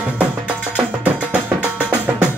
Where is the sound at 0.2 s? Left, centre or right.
Right.